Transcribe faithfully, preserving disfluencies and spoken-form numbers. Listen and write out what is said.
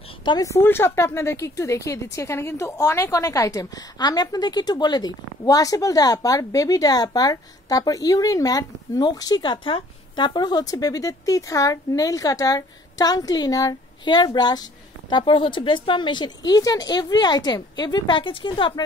তো আমি ফুল শপটা আপনাদেরকে একটু দেখিয়ে দিচ্ছি। এখানে কিন্তু অনেক অনেক আইটেম। আমি আপনাদেরকে একটু বলে দিই, washable diaper, baby diaper, তারপর ইউরিন ম্যাট, নকশি কাঁথা, তারপর হচ্ছে বেবিদের teether, nail cutter, tongue cleaner, hair brush, তারপর হচ্ছে breast pump machine, each and every item, every package কিন্তু আপনার।